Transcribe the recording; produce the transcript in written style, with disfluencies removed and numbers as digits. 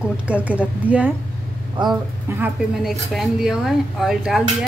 Coat करके रख दिया है। और यहाँ पे मैंने एक पैन लिया हुआ है, ऑयल डाल दिया।